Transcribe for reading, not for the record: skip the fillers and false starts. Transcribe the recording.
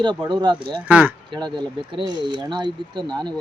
ಬಡವರಾದ್ರೆ ಕೇಳೋದಿಲ್ಲ. ಬೇಕಾದ್ರೆ ಹೆಣ ಇದ್ದಿತ್ತು ನಾನೇ.